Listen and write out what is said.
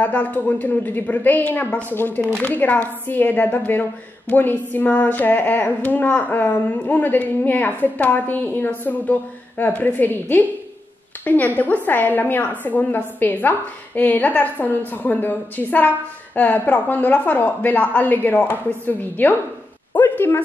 Ad alto contenuto di proteina, basso contenuto di grassi ed è davvero buonissima, cioè è uno dei miei affettati in assoluto preferiti. E niente, questa è la mia seconda spesa, e la terza non so quando ci sarà, però quando la farò ve la allegherò a questo video. Ultima